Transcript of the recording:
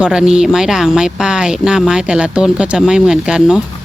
กรณีไม้ด่างไม้ป้าย หน้าไม้แต่ละต้นก็จะไม่เหมือนกันเนาะ